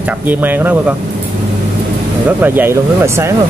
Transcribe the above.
Cặp dây mang của nó bà con rất là dày luôn, rất là sáng luôn.